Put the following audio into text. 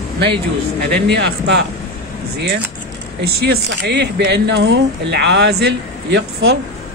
ما يجوز، هذني أخطاء. زين، الشيء الصحيح بانه العازل يقفل.